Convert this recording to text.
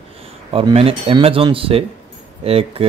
और मैंने अमेज़न से एक